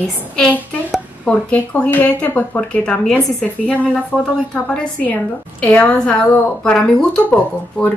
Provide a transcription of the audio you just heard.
Es este. ¿Por qué escogí este? Pues porque también, si se fijan en la foto que está apareciendo, he avanzado para mi gusto poco,